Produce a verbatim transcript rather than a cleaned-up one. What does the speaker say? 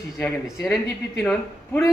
시작했는데 serendipity는.